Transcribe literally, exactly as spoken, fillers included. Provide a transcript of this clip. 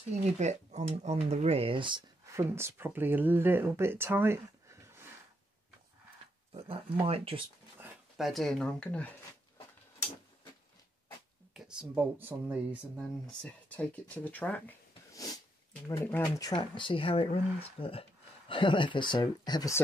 Teeny bit on, on the rears, front's probably a little bit tight, but that might just bed in. I'm gonna get some bolts on these and then take it to the track and run it round the track and see how it runs. But I'm ever so, ever so